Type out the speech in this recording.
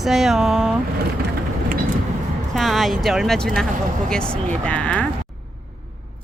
있어요. 자, 이제 얼마 주나 한번 보겠습니다.